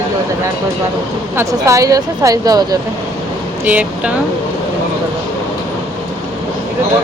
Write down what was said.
দেওয়া যাবে 8, 10, 12। আচ্ছা, সাইজ আছে, সাইজ দেওয়া যাবে। এই একটা।